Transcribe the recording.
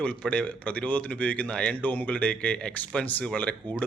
ഉൾപ്പെടെ പ്രതിരോധത്തിന് ഉപയോഗിക്കുന്ന അയൺ ഡോമുകളുടെയൊക്കെ എക്സ്പെൻസ് വളരെ കൂടുതൽ.